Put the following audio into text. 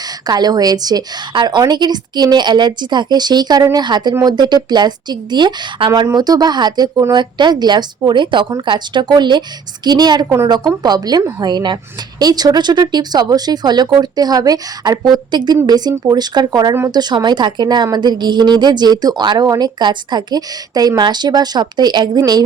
কালো হয়েছে। আর অনেকের স্কিনে অ্যালার্জি থাকে, সেই কারণে হাতের মধ্যে একটা প্লাস্টিক দিয়ে আমার মতো বা হাতে কোনো একটা গ্লাভস পরে তখন কাজটা করলে স্কিনে আর কোনো রকম প্রবলেম হয় না। এই ছোট ছোট টিপস অবশ্যই ফলো করতে হবে। আর প্রত্যেক দিন বেসিন পরিষ্কার করার মতো সময় থাকে না আমাদের গৃহিণীদের, যেহেতু আরও অনেক কাজ থাকে, তাই মাসে বা সপ্তাহে একদিন এই।